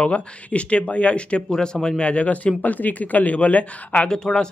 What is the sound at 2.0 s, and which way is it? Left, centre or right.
Speech, left.